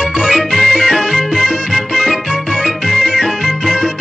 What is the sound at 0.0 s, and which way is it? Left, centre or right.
Music, centre.